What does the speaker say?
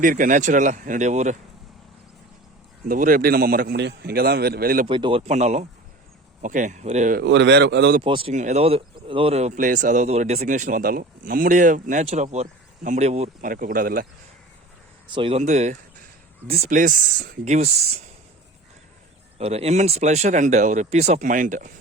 எப்படி இருக்க நேச்சுரலாக என்னுடைய ஊர். இந்த ஊரை எப்படி நம்ம மறக்க முடியும்? எங்கே தான் வெளியில் போயிட்டு ஒர்க் பண்ணாலும் ஓகே, ஒரு வேறு அதாவது போஸ்டிங் ஏதாவது ஏதோ ஒரு பிளேஸ், அதாவது ஒரு டெசிக்னேஷன் வந்தாலும் நம்முடைய nature of work, நம்முடைய ஊர் மறக்கக்கூடாதுல்ல. ஸோ இது வந்து this place gives ஒரு immense pleasure and ஒரு piece of mind.